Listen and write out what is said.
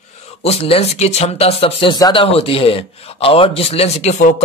उस लेंस की क्षमता सबसे ज्यादा होती है और जिस लेंस की फोकल।